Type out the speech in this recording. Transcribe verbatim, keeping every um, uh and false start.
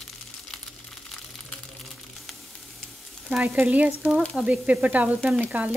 Fry कर लिया इसको। अब एक पेपर टॉवल पे हम निकाल लें।